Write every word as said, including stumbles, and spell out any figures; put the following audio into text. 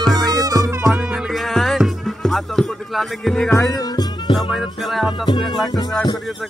लग रही है तो भी पानी मिल गए हैं आप सबको दिखलाने के लिए। गाइस इतना मेहनत कर रहे हैं, आप सबको एक लाख सब्सक्राइब करिए।